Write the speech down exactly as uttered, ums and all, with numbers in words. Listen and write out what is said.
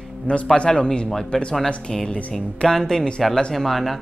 Nos pasa lo mismo, hay personas que les encanta iniciar la semana.